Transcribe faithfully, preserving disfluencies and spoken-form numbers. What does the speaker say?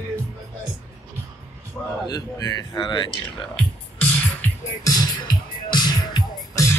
Oh, it's very hot out here though. Like,